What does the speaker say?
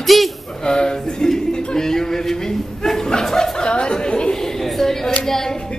Siti, will you marry me? Sorry. Sorry, Didai.